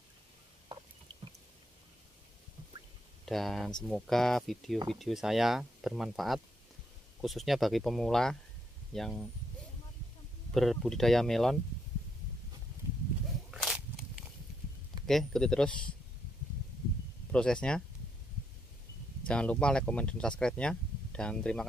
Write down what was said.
Dan semoga video-video saya bermanfaat, khususnya bagi pemula yang berbudidaya melon. Oke, ikuti terus prosesnya. Jangan lupa like, komen, dan subscribe-nya. Dan terima